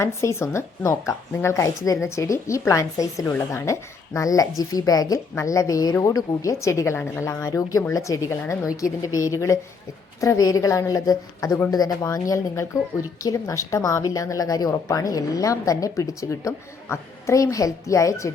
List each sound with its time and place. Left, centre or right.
0.0 s a woman's voice: left
7.7 s a woman's voice: left
12.0 s a woman's voice: left